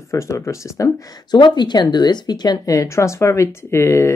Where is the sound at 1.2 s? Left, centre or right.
Left.